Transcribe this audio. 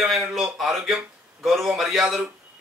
ఆరోగ్యం, గౌరవ మర్యాదలు.